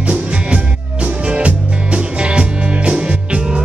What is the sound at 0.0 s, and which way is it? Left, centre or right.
Music, right.